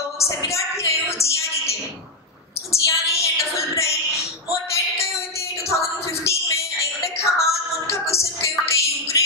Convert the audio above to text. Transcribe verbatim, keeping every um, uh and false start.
سيمينار ٿي رهيو هو جي آر اي تي، G R E and Fulbright. مون اٽينڊ ڪيو هتي two thousand fifteen ۾، ۽ ان کان بعد مون ان کان ڪوئسچن ڪيو ڪه.